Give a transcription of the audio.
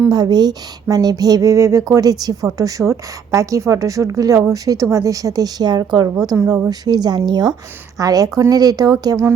ভাবেই মানে ভেবে ভেবে করেছি ফটোশ্যুট। বাকি ফটোশ্যুটগুলি অবশ্যই তোমাদের সাথে শেয়ার করব, তোমরা অবশ্যই জানিও। আর এখনের এটাও কেমন।